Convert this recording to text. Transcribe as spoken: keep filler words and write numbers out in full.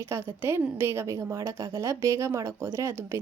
ಬೇಕಾಗುತ್ತೆ, ಬೇಗ ಬೇಗ ಮಾಡೋಕ್ಕಾಗಲ್ಲ. ಬೇಗ ಮಾಡೋಕ್ಕೋದ್ರೆ ಅದು.